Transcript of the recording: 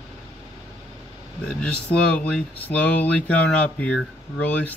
But just slowly, slowly coming up here. Really